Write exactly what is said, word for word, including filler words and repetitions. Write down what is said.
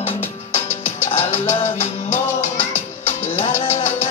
I love you more. La la la la.